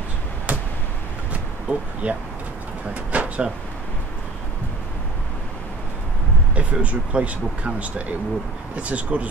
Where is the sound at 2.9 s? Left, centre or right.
Right.